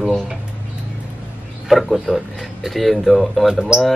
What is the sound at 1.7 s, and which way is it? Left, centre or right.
Speech, centre.